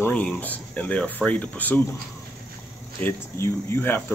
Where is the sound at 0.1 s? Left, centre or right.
Centre.